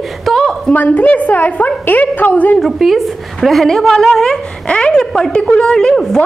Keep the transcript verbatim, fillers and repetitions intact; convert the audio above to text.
तो monthly stipend eight thousand rupees रहने वाला है एंड ये पर्टिकुलरली।